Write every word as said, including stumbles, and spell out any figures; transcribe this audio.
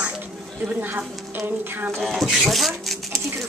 You wouldn't have any candles whatsoever. If you could.